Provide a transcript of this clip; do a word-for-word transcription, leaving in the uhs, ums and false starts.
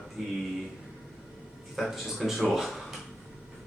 I, i tak to się skończyło.